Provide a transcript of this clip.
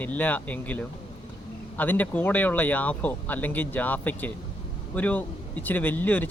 ഇല്ല എങ്കിലും അതിന്റെ കൂടെയുള്ള യാഫോ അല്ലെങ്കിൽ ജാഫയ്ക്ക് ഒരു ഇച്ചിരി വലിയൊരു